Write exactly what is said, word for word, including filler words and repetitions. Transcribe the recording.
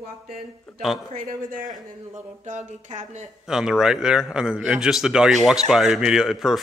Walked in, the dog Uh, crate over there, and then the little doggy cabinet. On the right there, and, then, and just the doggy walks by immediately. Perfect.